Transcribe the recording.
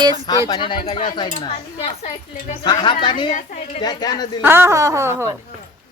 हा पाणी नाही का या साईड नाही, हा पाणी त्या नदीला. हो हो हो हो.